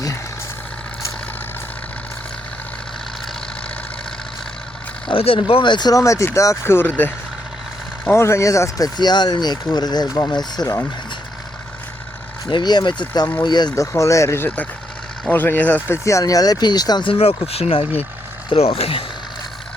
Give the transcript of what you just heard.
Ale ten Bomet Romet i tak, kurde. Może nie za specjalnie, kurde, Bomet Romet. Nie wiemy, co tam mu jest do cholery, że tak może nie za specjalnie, ale lepiej niż w tamtym roku przynajmniej trochę.